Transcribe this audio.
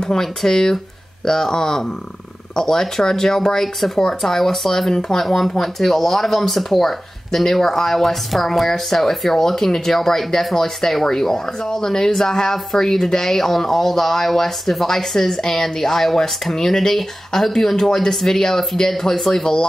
1.2. The Elytra jailbreak supports iOS 11.1.2. A lot of them support the newer iOS firmware, so if you're looking to jailbreak, definitely stay where you are. That is all the news I have for you today on all the iOS devices and the iOS community. I hope you enjoyed this video. If you did, please leave a like.